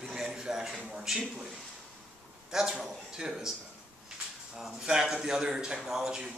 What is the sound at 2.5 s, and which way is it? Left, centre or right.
A man's voice, centre.